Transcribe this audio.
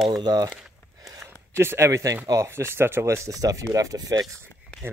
All of the, just everything. Oh, just such a list of stuff you would have to fix.